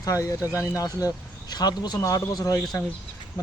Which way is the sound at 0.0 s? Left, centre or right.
Left.